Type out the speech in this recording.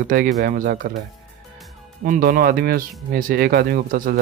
लगता है कि वह मजाक कर रहा है। उन दोनों आदमियों में से एक आदमी को पता चल।